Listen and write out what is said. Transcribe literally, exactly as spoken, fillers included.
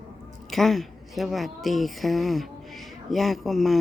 ค่ะ สวัสดีค่ะ ย่าก็มา